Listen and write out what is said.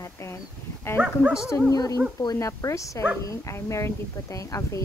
Natin. And kung gusto niyo rin po na per selling, ay meron din po tayong available.